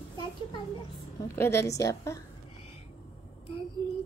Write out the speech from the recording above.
Kue dari siapa? Dari.